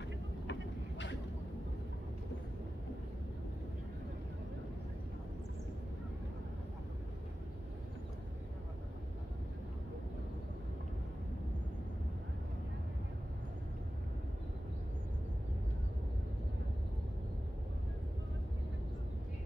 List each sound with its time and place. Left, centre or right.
0.5 s vehicle: left